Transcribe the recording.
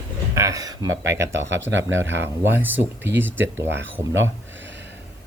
อ่ะมาไปกันต่อครับสำหรับแนวทางวันศุกร์ที่ 27 ตุลาคมเนาะ